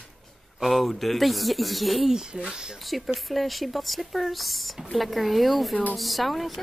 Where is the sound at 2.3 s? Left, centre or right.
Right.